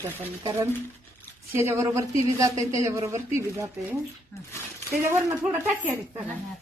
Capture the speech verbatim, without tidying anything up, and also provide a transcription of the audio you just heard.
पण कारण त्याच्याबरोबर ती बी जाते, त्याच्याबरोबर ती बी जाते. त्याच्यावरनं थोडं टाकी आणि.